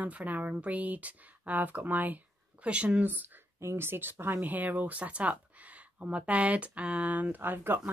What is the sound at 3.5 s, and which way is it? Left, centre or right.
Speech, right.